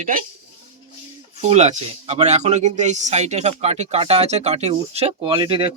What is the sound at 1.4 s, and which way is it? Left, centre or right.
Speech, right.